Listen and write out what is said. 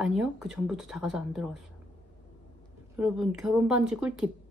아니요, 그 전부터 작아서 안 들어갔어요. 여러분, 결혼 반지 꿀팁.